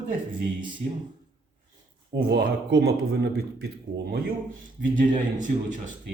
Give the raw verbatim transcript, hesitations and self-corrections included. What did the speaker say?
Буде вісім. Увага, кома повинна бути під комою. Відділяємо цілу частину.